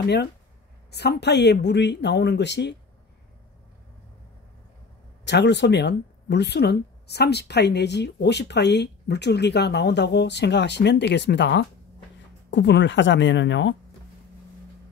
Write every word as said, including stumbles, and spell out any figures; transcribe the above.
하면 삼 파이의 물이 나오는 것이 작을 쏘면 물수는 삼십 파이 내지 오십 파이 물줄기가 나온다고 생각하시면 되겠습니다. 구분을 하자면은요.